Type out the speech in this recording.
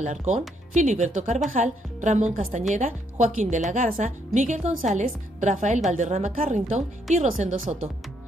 Alarcón, Filiberto Carvajal, Ramón Castañeda, Joaquín de la Garza, Miguel González, Rafael Valderrama Carrington y Rosendo Soto.